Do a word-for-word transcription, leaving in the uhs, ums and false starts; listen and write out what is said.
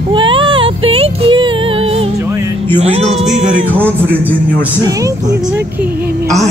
Wow, thank you. Enjoy it. You may not be very confident in yourself, Thank you. but Look at him. I